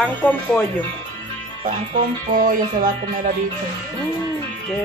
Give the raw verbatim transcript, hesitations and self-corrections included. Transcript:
Pan con pollo. Pan con pollo se va a comer ahorita. Mm, qué